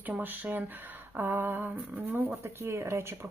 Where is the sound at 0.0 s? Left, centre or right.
Right.